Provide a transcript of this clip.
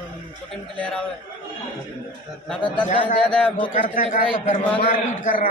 कुटिन के ले रहा है। अगर 10-10 दे दे, वो करते का तो फिर मारपीट कर रहा।